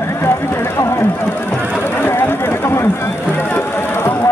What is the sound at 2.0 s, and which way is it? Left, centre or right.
Chatter, left.